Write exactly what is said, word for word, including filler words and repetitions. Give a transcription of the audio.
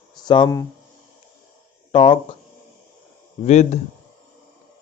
Some talk with.